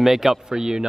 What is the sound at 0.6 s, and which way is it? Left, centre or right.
Speech, right.